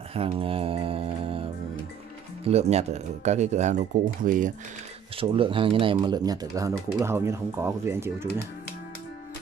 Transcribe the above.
Hàng lượm nhặt ở các cái cửa hàng đồ cũ, vì số lượng hàng như này mà lượm nhặt ở cửa hàng đồ cũ là hầu như là không có quý vị anh chị cô chú nhé.